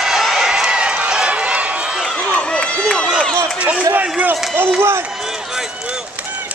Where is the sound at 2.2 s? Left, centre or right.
Left.